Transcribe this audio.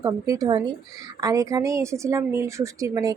Complete হয়নি। আর এখানেই এসেছিলাম নীল ষষ্ঠীর, মানে।